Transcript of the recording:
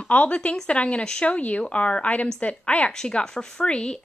All the things that I'm going to show you are items that I actually got for free.